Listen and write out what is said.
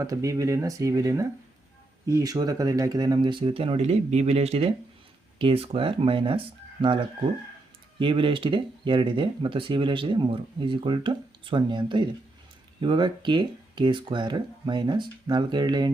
ಮತ್ತು ಬಿ ಬೆಲೆಯನ್ನು, ಸಿ ಬೆಲೆಯನ್ನು ಈ ಶೋಧಕದಲ್ಲಿ ಹಾಕಿದರೆ ನಮಗೆ ಸಿಗುತ್ತೆ. ನೋಡಿ, ಇಲ್ಲಿ ಬಿ ಬೆಲೆ ಎಷ್ಟಿದೆ? K square minus 4. A ಬೆಲೆ ಎಷ್ಟಿದೆ? ಎರಡಿದೆ. ಮತ್ತು ಸಿ ಬೆಲೆ ಎಷ್ಟಿದೆ? 3. Is equal to 0 ಅಂತ ಇದೆ. ಇವಾಗ K K square minus 4 2.